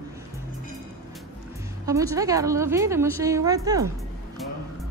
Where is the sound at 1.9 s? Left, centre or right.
Centre.